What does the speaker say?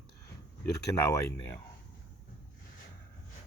이렇게 나와 있네요.